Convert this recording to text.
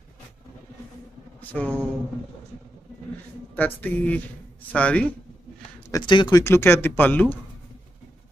So that's the sari. Let's take a quick look at the pallu.